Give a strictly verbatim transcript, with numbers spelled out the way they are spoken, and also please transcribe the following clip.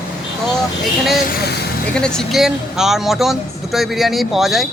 তো এখানে এখানে চিকেন আর মটন দুটোই বিরিয়ানি পাওয়া যায়।